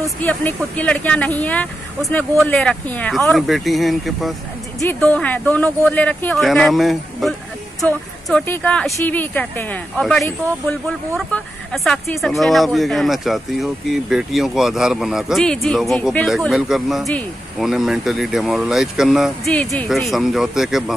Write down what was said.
उसकी अपनी खुद की लड़कियां नहीं हैं, उसने गोद ले रखी हैं। और बेटी हैं इनके पास? जी दो हैं, दोनों गोद ले रखी हैं। और क्या नाम है? छोटी का शिवी कहते हैं और बड़ी को बुलबुल पूर्व साक्षी सक्सेना। मतलब आप ये कहना चाहती हो कि बेटियों को आधार बनाकर लोगों को ब्लैकमेल करना, जी, उन्हें मेंटली डिमोरलाइज करना, जी, फिर समझौते के।